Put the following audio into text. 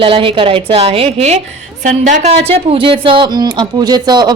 आपल्याला हे करायचं आहे. हे संध्याकाळच्या पूजेचं.